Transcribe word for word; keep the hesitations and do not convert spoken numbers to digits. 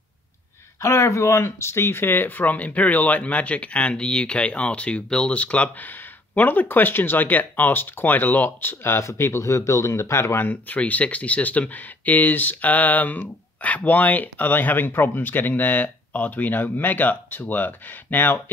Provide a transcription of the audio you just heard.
Hello everyone, Steve here from Imperial Light and Magic and the U K R two Builders Club. One of the questions I get asked quite a lot uh, for people who are building the Padawan three sixty system is um, why are they having problems getting their Arduino Mega to work? Now,